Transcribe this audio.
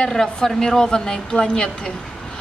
Терраформированной планеты.